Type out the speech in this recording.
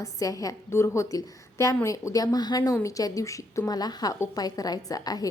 समस्या ह्या दूर होतील. त्यामुळे उद्या महानवमीच्या दिवशी तुम्हाला हा उपाय करायचा आहे.